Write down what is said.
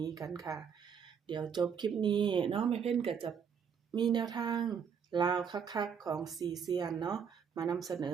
กันค่ะ เดี๋ยวจบคลิปนี้เนาะแม่เพ่นก็จะ มีแนวทางลาวคักๆของสี่เซียนเนาะมานำเสนอ